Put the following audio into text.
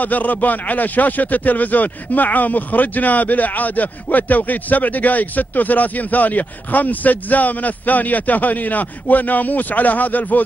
الربان على شاشة التلفزيون مع مخرجنا بالإعادة، والتوقيت 7 دقائق 36 ثانية 5 أجزاء من الثانية. تهانينا وناموس على هذا الفوز.